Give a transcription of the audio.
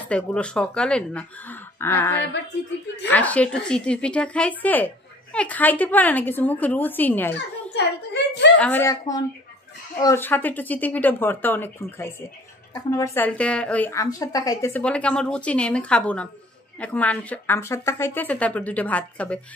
এগুলো সকালের না। আর সে একটু চিতই পিঠা খাইছে, খাইতে পারে না কিছু, মুখে রুচি নেই। আবার এখন ওর সাথে একটু চিতই পিঠা ভর্তা অনেকক্ষণ খাইছে। এখন আবার চালটা ওই আমসত্ত্বা খাইতেছে, বলে কি আমার রুচি নেই, আমি খাবো না। এখন আমসত্ত্বা খাইতেছে, তারপর দুটো ভাত খাবে।